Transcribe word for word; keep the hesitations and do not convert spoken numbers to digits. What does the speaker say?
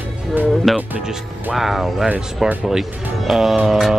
No. Nope, they just, wow, that is sparkly. Uh...